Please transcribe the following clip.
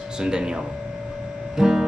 Sundan niyo ako.